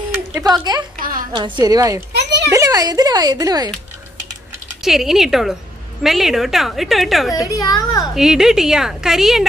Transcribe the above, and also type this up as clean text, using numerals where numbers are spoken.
ഇപ്പൊ ഓക്കെ? ആ ശരി, വായോ, ഇതില് വായോ, ഇതില് വായോ, ഇതില് വായോ. ശരി, ഇനി ഇട്ടോളൂ. മെല്ലെ ഇടൂ കേട്ടോ. ഇട്ടോ ഇട്ടോ ഇട്ടോ, ഇട് ടിയാ, കരിയണ്ട.